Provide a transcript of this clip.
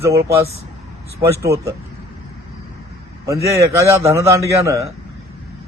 जवळपास स्पष्ट होतं. म्हणजे एखाद्या धनदांडग्यानं.